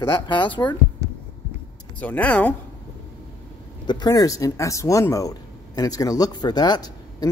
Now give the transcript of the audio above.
For that password. So now the printer's in S1 mode and it's going to look for that.